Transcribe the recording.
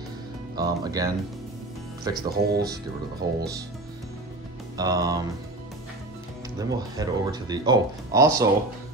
Again, fix the holes, get rid of the holes. Then we'll head over to the, oh, also,